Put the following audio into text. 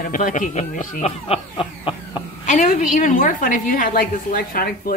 A butt kicking machine. And it would be even more fun if you had like this electronic